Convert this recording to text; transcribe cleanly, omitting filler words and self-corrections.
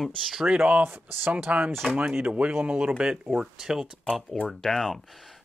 Straight off, sometimes you might need to wiggle them a little bit or tilt up or down.